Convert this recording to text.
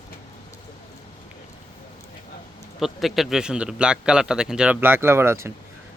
প্রত্যেকটা ড্রেস সুন্দর। ব্ল্যাক কালারটা দেখেন, যারা ব্ল্যাক লাভার আছেন।